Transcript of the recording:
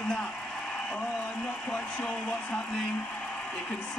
That. Oh, I'm not quite sure what's happening. You can see.